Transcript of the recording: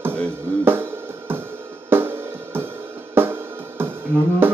There's blues.